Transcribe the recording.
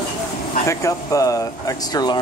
Pick up extra large.